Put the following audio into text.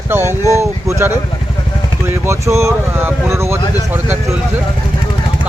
একটা অঙ্গ প্রচারে। তো এবছর 15 বছর যে সরকার চলছে।